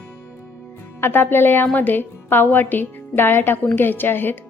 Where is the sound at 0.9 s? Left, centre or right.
Left.